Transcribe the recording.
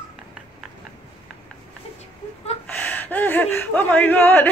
Oh my God.